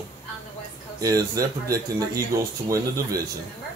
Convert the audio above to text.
is they're predicting the Eagles to win the division.